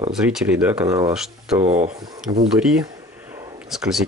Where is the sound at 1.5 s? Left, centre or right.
Right.